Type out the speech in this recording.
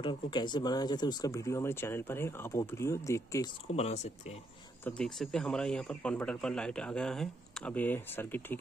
को कैसे बनाया जाता है उसका वीडियो हमारे चैनल पर है, आप वो वीडियो देख के इसको बना सकते हैं। तो आप देख सकते हैं हमारा यहाँ पर कन्वर्टर पर लाइट आ गया है। अब ये सर्किट ठीक।